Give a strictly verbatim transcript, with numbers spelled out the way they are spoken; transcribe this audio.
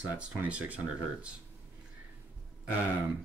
That's twenty-six hundred hertz. Um,